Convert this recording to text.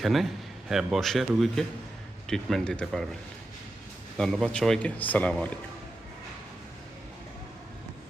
এখানে বসে রুগীকে ট্রিটমেন্ট দিতে পারবেন। ধন্যবাদ সবাইকে। সালামু আলাইকুম।